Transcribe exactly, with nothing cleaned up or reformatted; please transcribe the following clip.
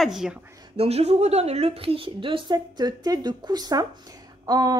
À dire. Donc je vous redonne le prix de cette taie de coussin en